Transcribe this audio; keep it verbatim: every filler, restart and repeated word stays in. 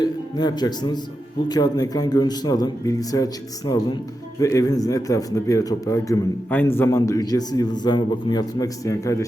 Ne yapacaksınız? Bu kağıdın ekran görüntüsünü alın, bilgisayar çıktısını alın ve evinizin etrafında bir yere toprağa gömün. Aynı zamanda ücretsiz yıldızlama bakımı yaptırmak isteyen kardeşlerim